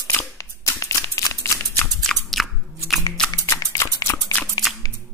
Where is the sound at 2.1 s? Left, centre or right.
Centre.